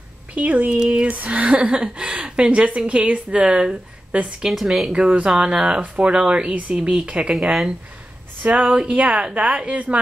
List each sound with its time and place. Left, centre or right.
0.3 s speech: right
4.5 s speech: centre
4.9 s speech: right
8.4 s speech: right